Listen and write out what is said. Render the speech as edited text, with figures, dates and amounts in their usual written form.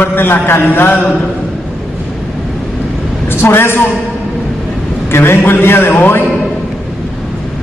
Fuerte en la calidad educativa. Es por eso que vengo el día de hoy.